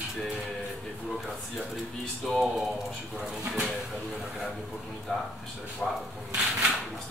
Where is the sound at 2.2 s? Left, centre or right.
Centre.